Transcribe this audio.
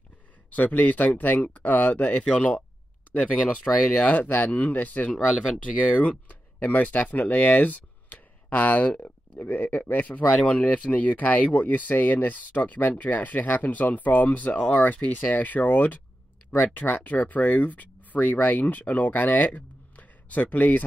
So please don't think that if you're not living in Australia, then this isn't relevant to you. It most definitely is. If for anyone who lives in the UK, what you see in this documentary actually happens on farms that are RSPCA assured, Red Tractor approved, free range and organic. So please